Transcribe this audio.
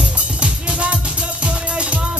皆さん、クラップお願いします。